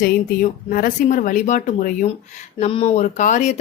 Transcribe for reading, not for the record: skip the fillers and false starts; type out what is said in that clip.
ஜெயந்தியும் நரசிம்மர் வழிபாட்டு முறையும் நம்ம ஒரு காரியத்தை.